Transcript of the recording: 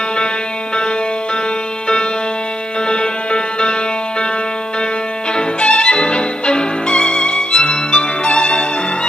(no speech)